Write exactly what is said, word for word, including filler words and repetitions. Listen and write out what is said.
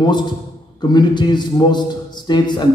Most communities, most states and